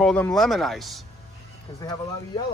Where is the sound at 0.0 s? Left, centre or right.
Centre.